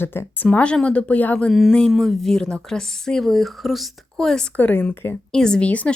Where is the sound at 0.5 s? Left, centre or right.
Left.